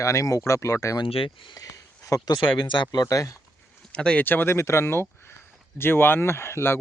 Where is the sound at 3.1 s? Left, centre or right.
Left.